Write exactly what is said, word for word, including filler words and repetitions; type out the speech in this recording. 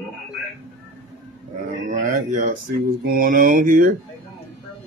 All right, y'all see what's going on here?